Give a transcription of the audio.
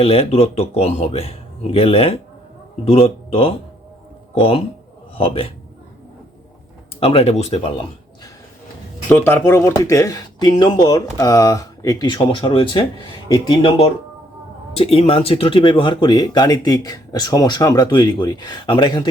গেলে দূরত্ব কম হবে, গেলে দূরত্ব কম হবে। আমরা এটা বুঝতে পারলাম। তো তার পরবর্তীতে 3 নম্বর একটি সমস্যা রয়েছে। এই 3 নম্বর, এই মানচিত্রটি ব্যবহার করে গাণিতিক সমস্যা আমরা তৈরি করি। আমরা এখান থেকে।